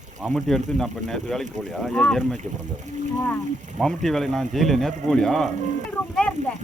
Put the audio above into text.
மம்முட்டி எடுத்து நான் இப்போ நேற்று வேலைக்கு போகலையா? ஏன் ஏர்மைக்கு பிறந்தது மம்முட்டி வேலை நான் செய்யலையா? நேற்று போகலையா? ரூம்ல இருந்தேன்.